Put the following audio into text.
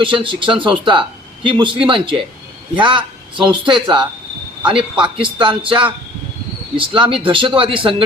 शिक्षण संस्था ही मुस्लिमांची आहे. ह्या संस्थेचा आणि पाकिस्तानच्या इस्लामी दहशतवादी.